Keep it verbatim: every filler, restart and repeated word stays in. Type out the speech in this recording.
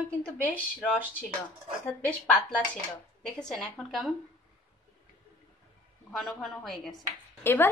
কিন্তু বেশ রস ছিল, অর্থাৎ বেশ পাতলা ছিল। দেখেছেন এখন কেমন ঘন ঘন হয়ে গেছে। এবার।